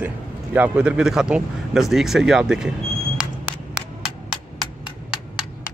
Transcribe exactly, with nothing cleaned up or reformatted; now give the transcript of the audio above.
ये आपको इधर भी दिखाता हूँ नज़दीक से, ये आप देखें।